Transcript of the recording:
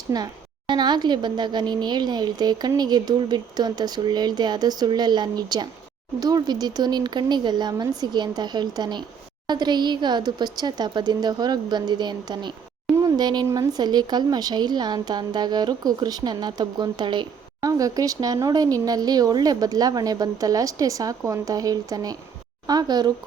ಕೃಷ್ಣ, ನಾನು ಆಗಲೇ ಬಂದಾಗ ನೀನು ಏನು ಹೇಳ್ದೆ, ಕಣ್ಣಿಗೆ ಧೂಳು ಬಿತ್ತು ಅಂತ ಸುಳ್ಳು ಹೇಳ್ದೆ, ಅದು ಸುಳ್ಳಲ್ಲ ನಿಜ. ಧೂಳು ಬಿದ್ದಿತ್ತು ನಿನ್ನ ಕಣ್ಣಿಗಲ್ಲ ಮನಸ್ಸಿಗೆ ಅಂತ ಹೇಳ್ತಾನೆ. ಆದರೆ ಈಗ ಅದು ಪಶ್ಚಾತ್ತಾಪದಿಂದ ಹೊರಗೆ ಬಂದಿದೆ ಅಂತಾನೆ. ಇನ್ಮುಂದೆ ನಿನ್ನ ಮನಸ್ಸಲ್ಲಿ ಕಲ್ಮಶ ಇಲ್ಲ ಅಂತ ಅಂದಾಗ ರುಕ್ಕು ಕೃಷ್ಣನ ತಬ್ಕೊಂತಾಳೆ. ಆಗ ಕೃಷ್ಣ, ನೋಡೆ ನಿನ್ನಲ್ಲಿ ಒಳ್ಳೆ ಬದಲಾವಣೆ ಬಂತಲ್ಲ, ಅಷ್ಟೇ ಸಾಕು ಅಂತ ಹೇಳ್ತಾನೆ. ಆಗ ರುಕ್ಕು.